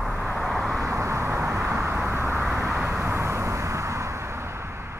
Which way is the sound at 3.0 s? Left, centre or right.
Right.